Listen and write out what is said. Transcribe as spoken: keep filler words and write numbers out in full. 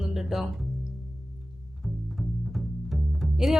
കേട്ടോ. ഇനി.